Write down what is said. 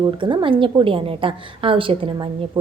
കൊടുക്കുന്ന മഞ്ഞപ്പൊടിയാണ് കേട്ടോ. ആവശ്യത്തിന് മഞ്ഞപ്പൊടി.